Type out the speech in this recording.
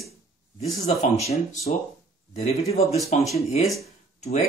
This is the function. So derivative of this function is 2x.